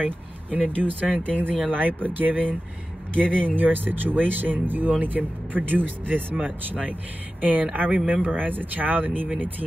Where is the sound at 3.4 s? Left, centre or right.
Right.